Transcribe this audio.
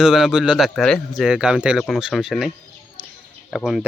হবে না বললো ডাক্তারে যে গাভিন থাকলে কোনো সমস্যা নেই। এখন।